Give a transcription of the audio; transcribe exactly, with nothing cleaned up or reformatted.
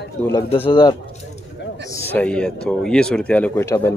दो लाख दस हज़ार। सही है। तो ये सूरत हाल है क्वेटा बैल।